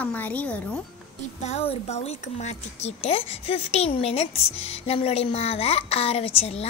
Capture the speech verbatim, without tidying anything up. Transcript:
மாதிரி வரும். இப்போ ஒரு பவுலுக்கு மாற்றிக்கிட்டு ஃபிஃப்டீன் மினிட்ஸ் நம்மளுடைய மாவை ஆற வச்சிடலாம்.